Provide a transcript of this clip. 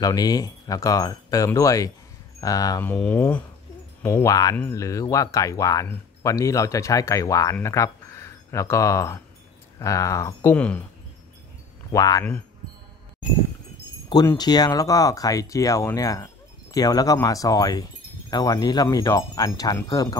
เหล่านี้แล้วก็เติมด้วย หมูหวานหรือว่าไก่หวานวันนี้เราจะใช้ไก่หวานนะครับ แล้วก็ กุ้ง หวาน กุนเชียงแล้วก็ไข่เจียวเนี่ยเจียวแล้วก็มาซอยแล้ววันนี้เรามีดอกอัญชันเพิ่มเข้า